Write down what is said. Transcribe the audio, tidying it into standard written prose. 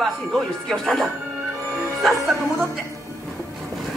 わしにどういうしつけをしたんだ。さっさと戻って。